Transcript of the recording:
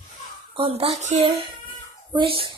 I'm back here with.